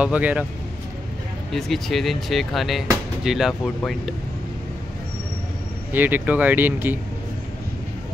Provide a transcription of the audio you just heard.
वगैरह। इसकी 6 दिन 6 खाने, जिला फूड पॉइंट। ये टिकटॉक आईडी इनकी।